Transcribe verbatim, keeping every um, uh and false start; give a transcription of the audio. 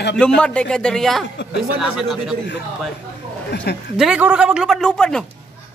Lumad di ka diri ah. Salamat kami na lupad. Diri guro ka maglupad-lupad no.